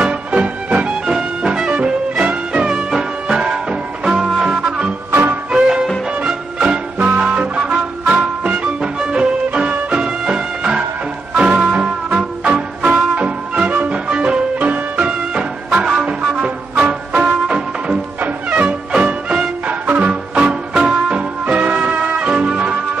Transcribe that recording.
(no speech)